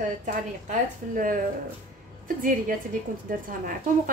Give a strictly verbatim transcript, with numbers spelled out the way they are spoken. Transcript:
التعليقات في في الدزيريات اللي كنت درتها معكم.